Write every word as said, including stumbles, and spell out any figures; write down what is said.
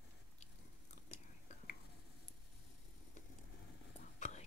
There we go. Hopefully.